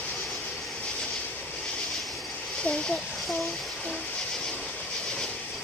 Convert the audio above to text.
Don't get closer.